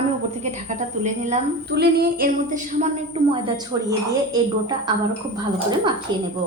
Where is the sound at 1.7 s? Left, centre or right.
Right.